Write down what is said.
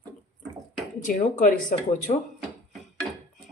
ઝીણું કરી શકો છો.